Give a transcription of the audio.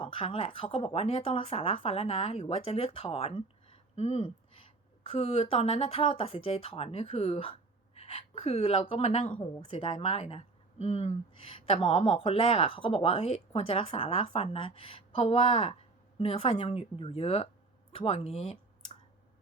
2 ครั้งแหละ เขาก็บอกว่าเนี่ยต้องรักษารากฟันแล้วนะ หรือว่าจะเลือกถอน คือตอนนั้นน่ะถ้าเราตัดสินใจถอนนี่คือเราก็มานั่งโอ้โฮเสียดายมากเลยนะ แต่หมอคนแรกอะเขาก็บอกว่าเฮ้ยควรจะรักษารากฟันนะ เพราะว่าเนื้อฟันยังอยู่เยอะเขาบอกอย่างงี้